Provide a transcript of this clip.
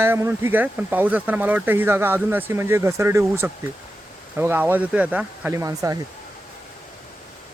म्हणून ठीक आहे, पण पाऊस असताना मला वाटतं ही जागा अजून अशी म्हणजे घसरडी होऊ शकते. हा बघा, आवाज येतोय आता, खाली माणसं आहेत.